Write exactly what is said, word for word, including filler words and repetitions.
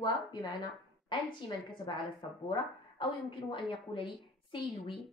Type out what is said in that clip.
بمعنى أنت من كتب على السبورة، أو يمكنه أن يقول لي c'est lui.